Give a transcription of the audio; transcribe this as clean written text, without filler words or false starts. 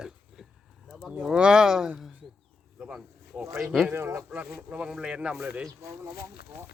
ว้า ระวังออกไปเฮียเนี่ยระวังแลนนำเลยเด้ ระวังมันเกาะ